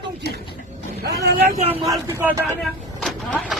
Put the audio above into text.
तुमची. काय झालं? माल पिकवता आम्ही, हा?